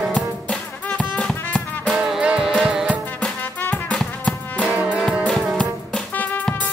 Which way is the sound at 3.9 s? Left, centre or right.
Centre.